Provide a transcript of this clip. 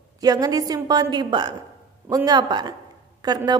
Jangan disimpan di bank. Mengapa? Karena